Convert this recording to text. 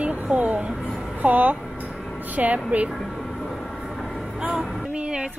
ซี่โครง pork short rib อ้าวมีใน